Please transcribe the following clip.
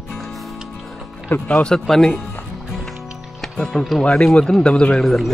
पावसात पाणी, आपण तो वाडीमधून धबधब्याकडे चाललोय.